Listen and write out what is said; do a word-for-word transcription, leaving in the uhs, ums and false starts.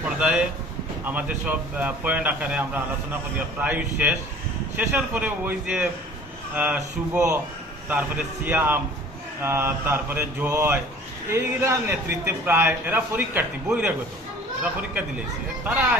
পর্যায়ে আমাদের সব পয়েন্ট আকারে আমরা আলোচনা করিয়া প্রায় শেষ। শেষের পরে ওই যে আহ, শুভ, তারপরে সিয়াম, আহ, তারপরে জয়, এইরা নেতৃত্বে প্রায় এরা পরীক্ষার্থী বহিরাগত, এরা পরীক্ষা দিলেছে তারা।